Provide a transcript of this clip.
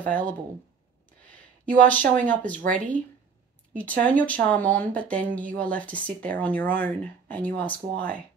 Available. You are showing up as ready. You turn your charm on, but then you are left to sit there on your own and you ask why.